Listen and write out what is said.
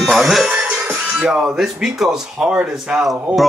Pause it. Yo, this beat goes hard as hell. Holy